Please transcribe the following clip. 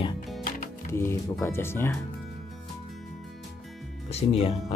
Dibuka casnya ke sini ya.